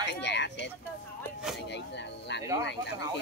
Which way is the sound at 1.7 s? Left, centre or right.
Left.